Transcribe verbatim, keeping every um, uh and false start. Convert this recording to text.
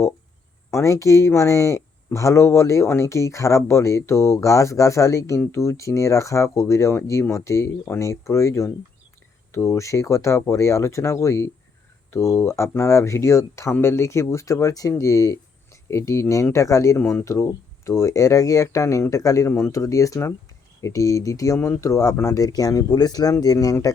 অনেকেই মানে ভালো বলে, অনেকেই খারাপ বলে। তো গাছগাছালি কিন্তু চিনে রাখা কবিরাজি মতে অনেক প্রয়োজন। তো সেই কথা পরে আলোচনা করি। তো আপনারা ভিডিও থাম্বনেল দেখে বুঝতে পারছেন যে এটি ন্যাংটা কালীর মন্ত্র। তো এর আগে একটা ন্যাংটা কালীর মন্ত্র দিয়েছিলাম, এটি দ্বিতীয় মন্ত্র। আপনাদেরকে আমি বলেছিলাম যে ন্যাংটা।